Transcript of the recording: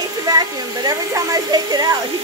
To vacuum, but every time I take it out, he